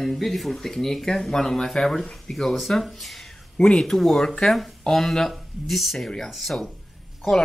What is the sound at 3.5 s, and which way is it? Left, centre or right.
Speech, centre.